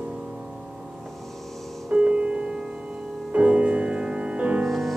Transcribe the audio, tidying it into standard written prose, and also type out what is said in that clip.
(no speech)